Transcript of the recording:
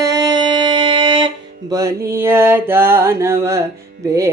ಬಲಿಯ ದಾನವ.